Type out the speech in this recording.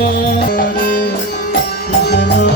Hare Krishna.